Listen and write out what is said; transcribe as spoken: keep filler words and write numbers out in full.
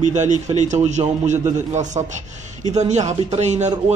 بذلك فليتوجهوا مجددا إلى السطح. إذا يهبط رينر.